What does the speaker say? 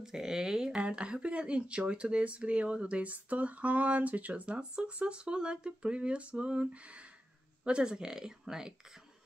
Today, and I hope you guys enjoyed today's video, today's doll hunt, which was not successful like the previous one, but it's okay. Like,